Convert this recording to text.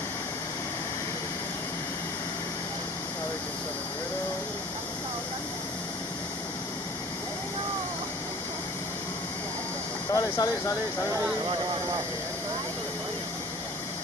A ver quién sale primero. Vale, sale, sale, sale. Va, va, va.